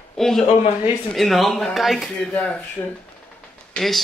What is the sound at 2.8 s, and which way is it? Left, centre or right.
Speech, left.